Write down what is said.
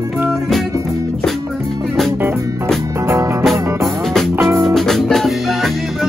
(no speech)